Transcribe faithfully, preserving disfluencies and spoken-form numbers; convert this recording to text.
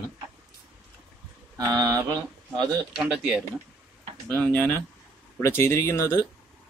അപ്പോൾ അത് കണ്ടെത്തിയായിരുന്നു. അപ്പം ഞാൻ ഇവിടെ ചെയ്തിരിക്കുന്നത്.